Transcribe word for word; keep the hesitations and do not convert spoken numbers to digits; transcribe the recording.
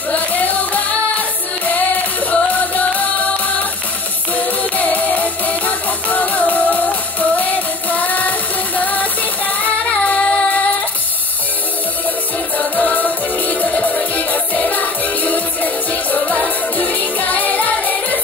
我を忘れるほど全ての過去を超える覚悟したら、心臓のビートで踊り出せば憂鬱な日常は塗り替えられる。